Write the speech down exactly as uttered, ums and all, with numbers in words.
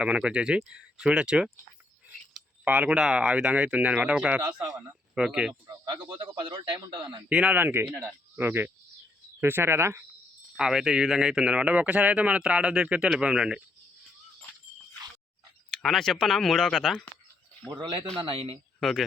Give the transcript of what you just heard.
మనకు వచ్చేసి చూడొచ్చు. పాలు కూడా ఆ విధంగా అవుతుంది అనమాట. ఒక రాసావన్న. ఓకే. కాకపోతే ఒక పది రోజులు టైం ఉంటుంది అన్న. ఈనాడానికి. ఈనడానికి. ఓకే, చూసారు కదా, అవైతే ఈ విధంగా అవుతుంది అనమాట. ఒకసారి అయితే మన త్రాడ దగ్గరికి వెళ్ళిపోయాం రండి. అన్న, చెప్పనా మూడవ కథ? మూడు రోజులు అవుతుంది అన్న ఈయన. ఓకే.